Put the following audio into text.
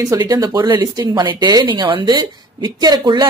சொல்லிட்டு அந்த பொருளை லிஸ்டிங் பண்ணிட்டு நீங்க வந்து விற்கிறக்குள்ள.